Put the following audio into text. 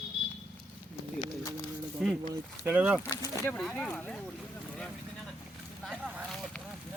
ಚಲೋ.